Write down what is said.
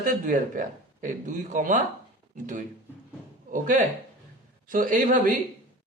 দুইয়ের পেয়ার, এই 2, 2। ওকে, সো এইভাবেই।